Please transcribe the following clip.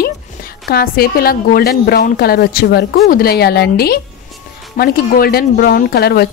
కాసేపు ఇలా golden brown colour వచ్చే వరకు వదిలేయాలండి. మనకి golden brown colour.